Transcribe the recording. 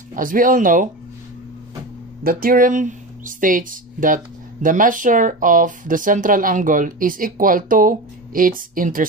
As we all know, the theorem states that the measure of the central angle is equal to its